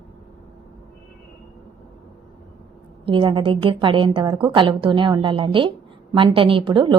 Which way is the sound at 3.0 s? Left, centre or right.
Centre.